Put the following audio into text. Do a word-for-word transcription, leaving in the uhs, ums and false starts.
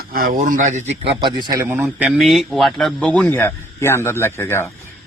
अं, वरुण राजाची कृपा दिसायला म्हणून त्यांनी वाटल्यास बघून घ्या, ही अंदाज लक्षात घ्या.